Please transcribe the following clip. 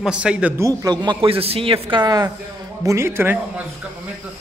Uma saída dupla, alguma coisa assim, ia ficar bonito, né? Mas o escapamento.